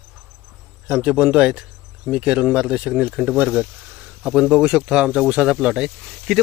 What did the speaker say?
आमचे बंधू आहेत, मी किरण मार्गदर्शक नीलकंठ मरगर. आपण बघू शकतो, हा आमचा ऊसाचा प्लॉट आहे. किती?